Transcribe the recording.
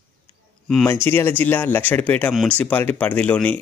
మంచిర్యాల జిల్లా లక్సెట్టిపేట మున్సిపాలిటీ పరిధిలోని